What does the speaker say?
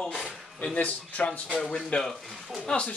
In this transfer window. That's a